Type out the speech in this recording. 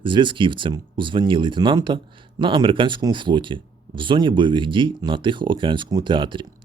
Зв'язківцем у званні лейтенанта на американському флоті в зоні бойових дій на Тихоокеанському театрі.